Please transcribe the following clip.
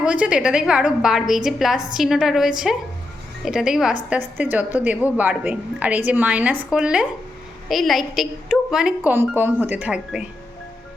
হয়েছে তো, এটা দেখবে আরও বাড়বে। এই যে প্লাস চিহ্নটা রয়েছে, এটা দেখবে আস্তে আস্তে যত দেবো বাড়বে। আর এই যে মাইনাস করলে এই লাইটটা একটু মানে কম কম হতে থাকবে।